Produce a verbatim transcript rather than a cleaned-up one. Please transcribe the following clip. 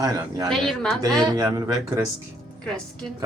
Aynen yani Değirmen ve- Değirmen ve Krezk. Krezk'in.